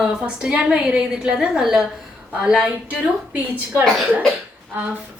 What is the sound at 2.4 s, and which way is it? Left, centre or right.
Speech, centre.